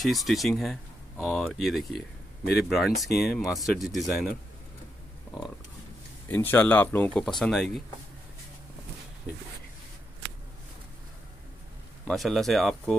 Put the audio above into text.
अच्छी स्टिचिंग है। और ये देखिए मेरे ब्रांड्स के हैं, मास्टर जी डिज़ाइनर, और इंशाल्लाह आप लोगों को पसंद आएगी। माशाल्लाह से आपको।